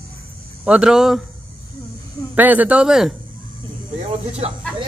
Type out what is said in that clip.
Otro. Péguense todos, ven.